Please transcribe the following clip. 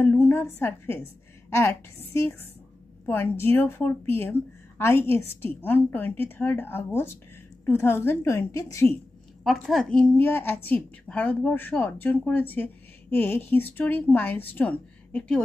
Lunar surface at 6.04 PM IST on 23rd August 2023. অর্থাৎ India achieved, Bharatvarsha অর্জন করেছে a historic milestone, একটি।